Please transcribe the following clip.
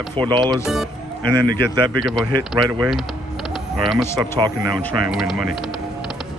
$4 and then to get that big of a hit right away. All right, I'm gonna stop talking now and try and win money.